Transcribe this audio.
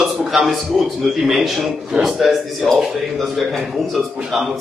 Grundsatzprogramm ist gut, nur die Menschen großteils, die sich aufregen, dass wer kein Grundsatzprogramm hat,